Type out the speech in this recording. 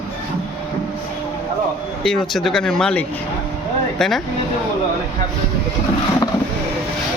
এই হচ্ছে দোকানের মালিক, তাই না?